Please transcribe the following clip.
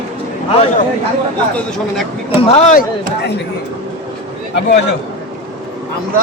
ভাই। আমরা।